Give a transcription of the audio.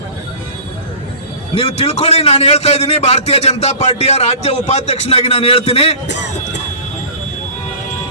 ನೀವು ತಿಳ್ಕೊಳ್ಳಿ, ನಾನು ಹೇಳ್ತಾ ಇದ್ದೀನಿ, ಭಾರತೀಯ ಜನತಾ ಪಾರ್ಟಿಯ ರಾಜ್ಯ ಉಪಾಧ್ಯಕ್ಷನಾಗಿ ನಾನು ಹೇಳ್ತೀನಿ.